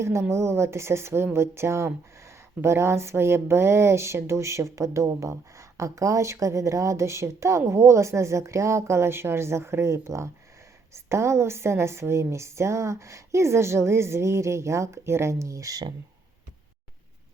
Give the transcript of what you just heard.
Намилуватися своїм виттям. Баран своє бе ще дужче вподобав, а качка від радощів так голосно закрякала, що аж захрипла. Стало все на свої місця, і зажили звірі, як і раніше.